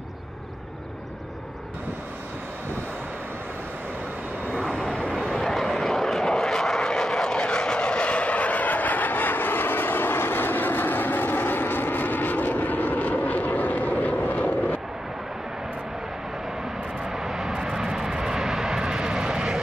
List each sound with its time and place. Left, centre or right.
4.6 s vehicle: left
17.1 s vehicle: centre